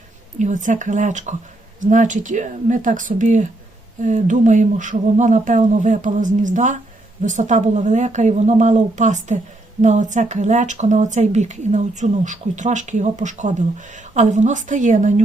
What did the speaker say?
І оце крилечко. Значить, ми так собі думаємо, що воно, напевно, випало з гнізда, висота була велика, і воно мало впасти на оце крилечко, на оцей бік і на оцю ножку, і трошки його пошкодило. Але воно стає на нього.